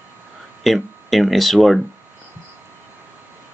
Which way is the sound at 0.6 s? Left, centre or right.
Centre.